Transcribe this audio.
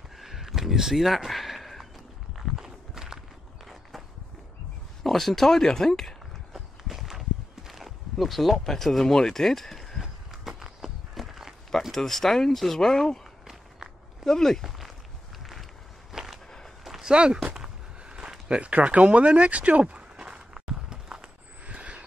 Can you see that? Nice and tidy, I think. Looks a lot better than what it did. Back to the stones as well. Lovely. So, let's crack on with the next job.